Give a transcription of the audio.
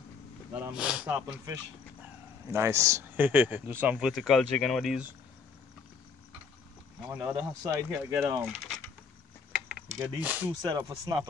That I'm gonna tarpon fish. Nice. Do some vertical jigging with these. Now on the other side here, I get these two set up for snapper.